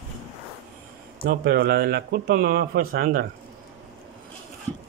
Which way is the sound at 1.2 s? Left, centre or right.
Right.